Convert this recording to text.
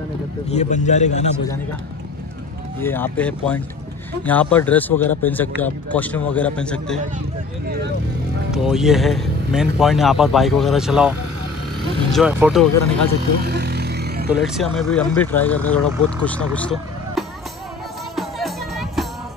ये बंजारे गाना बजाने का ये यहाँ पे है पॉइंट। यहाँ पर ड्रेस वगैरह पहन सकते हो आप, कॉस्ट्यूम वगैरह पहन सकते हैं। तो ये है मेन पॉइंट, यहाँ पर बाइक वगैरह चलाओ, एंजॉय, फ़ोटो वगैरह निकाल सकते हो। तो let's see, हम भी ट्राई करते हैं थोड़ा बहुत कुछ ना कुछ तो।